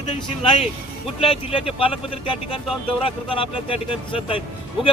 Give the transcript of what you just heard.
संवेदनशील नाही. कुठल्याही जिल्ह्याचे पालकमंत्री त्या ठिकाणी जाऊन दौरा करताना आपल्याला त्या ठिकाणी दिसत नाहीत. उगे.